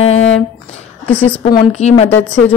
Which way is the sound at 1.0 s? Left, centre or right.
Centre.